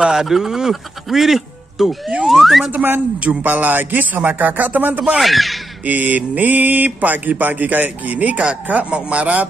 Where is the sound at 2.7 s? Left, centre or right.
Right.